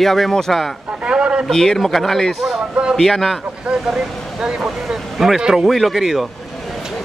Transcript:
Ya vemos a Guillermo Canales Piana, nuestro Huilo querido.